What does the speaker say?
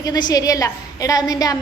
ശരിയല്ല. എടാ, നിന്റെ.